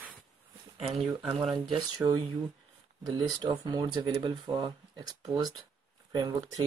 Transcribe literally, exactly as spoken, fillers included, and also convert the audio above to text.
And you, I'm gonna just show you the list of modes available for Xposed Framework three.